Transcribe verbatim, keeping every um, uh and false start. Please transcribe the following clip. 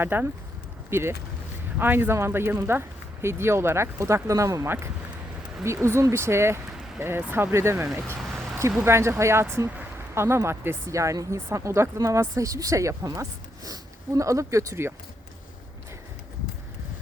Biri. Aynı zamanda yanında hediye olarak odaklanamamak, bir uzun bir şeye e, sabredememek ki bu bence hayatın ana maddesi, yani insan odaklanamazsa hiçbir şey yapamaz. Bunu alıp götürüyor.